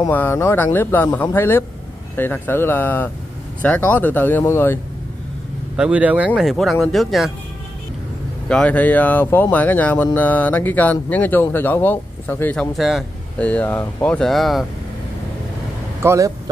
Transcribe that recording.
Mà nói đăng clip lên mà không thấy clip thì thật sự là sẽ có từ từ nha mọi người. Tại video ngắn này thì Phố đăng lên trước nha. Rồi thì Phố mời cả nhà mình đăng ký kênh, nhấn cái chuông theo dõi Phố. Sau khi xong xe thì Phố sẽ có clip.